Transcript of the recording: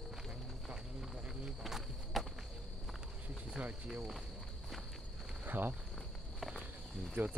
拜拜拜拜，去骑车来接我。好，你就。